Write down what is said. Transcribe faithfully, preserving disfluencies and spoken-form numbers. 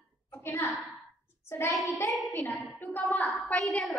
ಓಕೆನಾ? So diethyl phenol two comma five ಇದೆ ಅಲ್ವಾ?